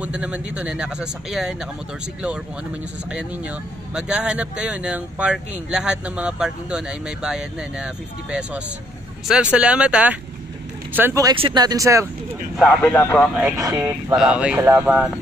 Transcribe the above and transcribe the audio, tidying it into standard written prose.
Punta naman dito na nakasasakyan, nakamotorsiklo or kung ano man yung sasakyan ninyo, maghahanap kayo ng parking. Lahat ng mga parking doon ay may bayad na na 50 pesos. Sir, salamat ha. Saan pong exit natin, sir? Sa kabila po ang exit. Maraming salamat.